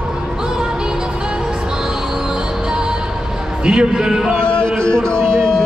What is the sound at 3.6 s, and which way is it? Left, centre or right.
Speech, right.